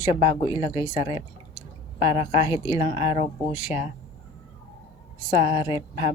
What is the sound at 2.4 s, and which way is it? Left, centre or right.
Speech, centre.